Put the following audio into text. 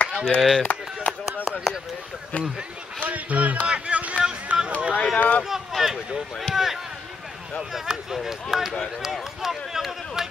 Yeah. Lovely goal, mate. That was a footballer goal, by the way.